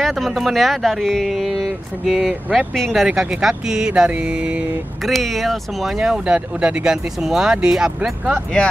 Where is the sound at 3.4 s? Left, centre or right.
Centre.